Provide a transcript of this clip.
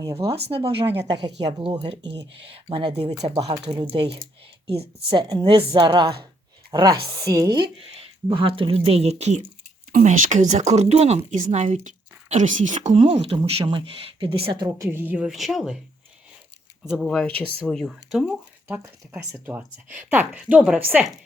Моє власне бажання, так як я блогер і мене дивиться багато людей, і це не за Росії, багато людей, які мешкають за кордоном і знають російську мову, тому що ми 50 років її вивчали, забуваючи свою. Тому так, така ситуація. Так, добре, все.